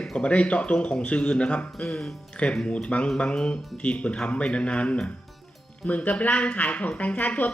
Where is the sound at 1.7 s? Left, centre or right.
Centre.